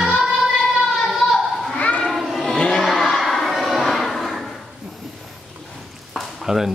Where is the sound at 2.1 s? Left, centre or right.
Centre.